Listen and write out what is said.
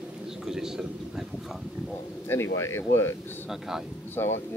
It's because it's an Apple phone. Well, anyway, it works. Okay. So I can.